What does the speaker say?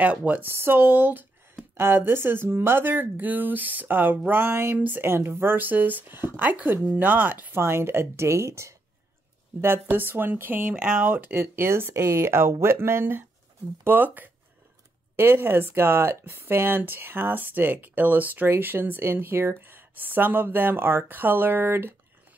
at what sold. This is Mother Goose Rhymes and Verses. I could not find a date that this one came out. It is a Whitman book. It has got fantastic illustrations in here. Some of them are colored.